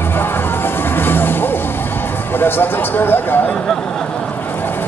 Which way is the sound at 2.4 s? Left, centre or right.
Left.